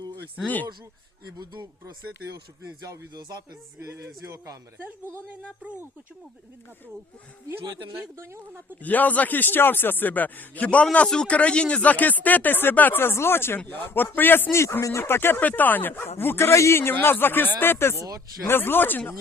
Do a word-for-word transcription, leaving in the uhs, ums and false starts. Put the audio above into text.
Ні. Сережу і буду просити його, щоб він взяв відеозапис з, з його камери. Це ж було не на провулку. Чому він на провулку? Він Чуєте мене? втік до нього на подвір'я. Я захищався себе. Хіба в нас в Україні захистити себе це злочин? От поясніть мені таке питання. В Україні в нас захистити с- злочин. не злочин.